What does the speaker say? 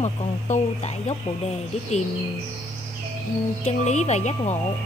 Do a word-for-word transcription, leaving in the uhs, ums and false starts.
Mà còn tu tại gốc Bồ Đề để tìm chân lý và giác ngộ.